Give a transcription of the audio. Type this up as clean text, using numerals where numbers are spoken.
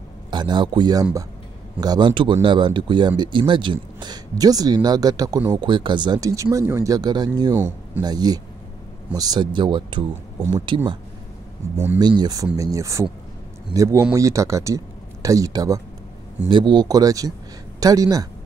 Anaakuyamba ng'abantu bonna abandikuyambye. Imagine Joselin n'agattako n'okwekaza nti nkimanyi onjagala nnyo, naye musajja wattu omutima mumenyefumenyefu, ne bw'omuyita kati tayitaba, ne bw'okola ki talina.